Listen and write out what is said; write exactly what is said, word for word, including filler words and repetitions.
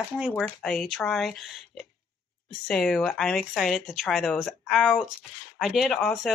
Definitely worth a try. So I'm excited to try those out. I did also